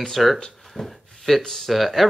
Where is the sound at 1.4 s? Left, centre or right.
Centre.